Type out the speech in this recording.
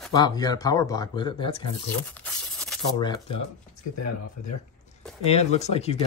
Wow, you got a power block with it. That's kind of cool. It's all wrapped up. Let's get that off of there. And looks like you've got